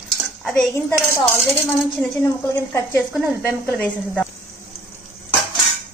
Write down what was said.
అవి వేగిన తర్వాత ఆల్రెడీ మనం చిన్న చిన్న ముక్కల కింద కట్ చేసుకుని ఉల్లిపాయ ముక్కలు వేసేద్దాం.